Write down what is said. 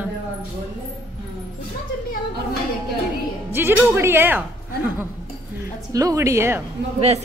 जीजी लुगड़ी है, लुगड़ी है वैसे।